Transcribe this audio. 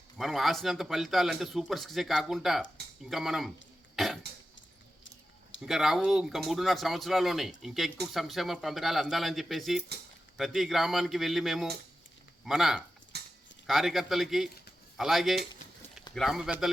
మనం ఆశినంత ఫలితాలు అంటే సూపర్ సిక్సే కాకుండా ఇంకా మనం ఇంకా రావు, ఇంకా 3.5 సంవత్సరాల్లోనే ఇంకా ఎక్కువ సంక్షేమ పథకాలు అందాలని చెప్పేసి ప్రతి గ్రామానికి వెళ్ళి మేము మన కార్యకర్తలకి అలాగే గ్రామ పెద్దలకి.